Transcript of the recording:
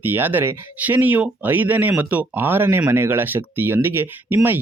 ಆದರೆ ಶನಿಯು ಐದನೇ ಮತ್ತು ಆರನೇ ಮನೆಗಳ ಶಕ್ತಿಯೊಂದಿಗೆ ನಿಮ್ಮ